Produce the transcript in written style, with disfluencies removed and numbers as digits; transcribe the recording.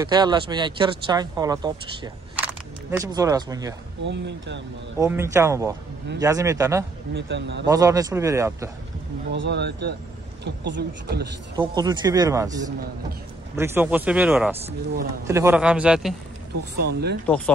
Tayyorlashmagan, kir chang holatda olib chiqishgan. Necha pul so'rayapsiz bunga? 10 ming kam bor. 10 ming kami bor. Gazi metani? Metanlari. Bozor necha pul beryapti? Bozor aka 9.3 qilishdi. 9.3 ga bermadingiz. Bermadik. 1-2 so'm qo'shsa beraverasiz. Beraveramiz. Telefon raqamingizni ayting. 90lik. 90.